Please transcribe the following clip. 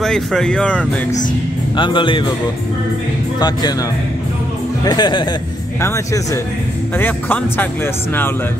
Way for a Euromix. Unbelievable. Fucking hell. How much is it? Oh, they have contactless now, look.